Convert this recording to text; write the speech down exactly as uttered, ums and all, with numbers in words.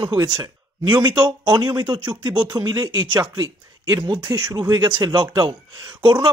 হয়েছে। নিয়মিত, অনিয়মিত, চুক্তিবদ্ধ মিলে এই চাকরি। এর মধ্যে শুরু হয়ে গেছে লকডাউন। করোনা।